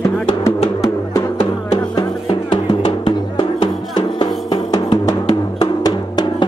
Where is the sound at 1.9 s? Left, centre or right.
Left.